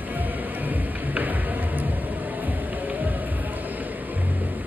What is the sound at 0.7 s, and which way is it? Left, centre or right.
Music, right.